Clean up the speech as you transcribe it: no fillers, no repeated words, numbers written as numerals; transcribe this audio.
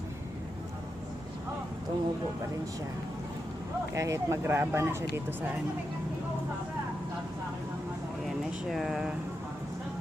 Tumubo pa rin siya. Kahit magraba na siya dito sa ano. Ayan na siya.